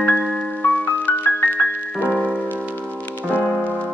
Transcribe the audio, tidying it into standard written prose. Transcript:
(no speech)